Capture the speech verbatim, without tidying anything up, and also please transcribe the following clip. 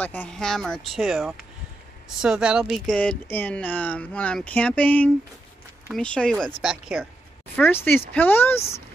Like a hammer too. So that'll be good in um, when I'm camping. Let me show you what's back here. First, these pillows.